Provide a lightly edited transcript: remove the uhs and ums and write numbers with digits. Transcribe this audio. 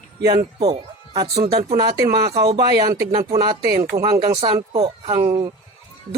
Yan po. At sundan po natin, mga kaubayan, tignan po natin kung hanggang saan po ang